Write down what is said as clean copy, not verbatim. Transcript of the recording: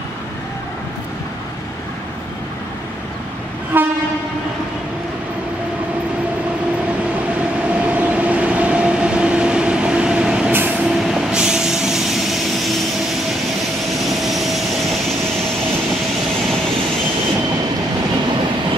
(no speech)